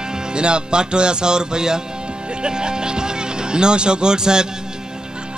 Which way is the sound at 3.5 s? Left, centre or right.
Right.